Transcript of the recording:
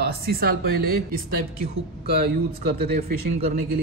80 साल पहले इस टाइप की हुक का यूज करते थे फिशिंग करने के लिए।